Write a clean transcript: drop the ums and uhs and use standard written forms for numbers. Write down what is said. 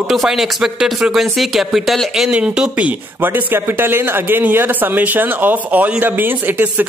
To find expected frequency, capital N into P. What is capital N? Again here summation of all the beans, it is